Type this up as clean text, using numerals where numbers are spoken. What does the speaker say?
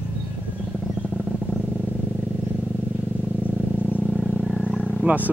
今ス